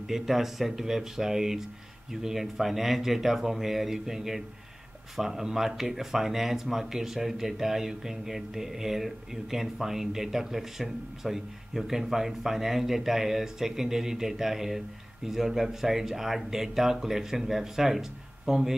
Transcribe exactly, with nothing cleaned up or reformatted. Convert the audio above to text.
Data set websites. You can get finance data from here. You can get market finance market search data. You can get the, here you can find data collection, sorry, you can find finance data here, secondary data here. These all websites are data collection websites from where